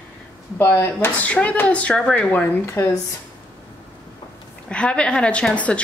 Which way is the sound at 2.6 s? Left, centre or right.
Left.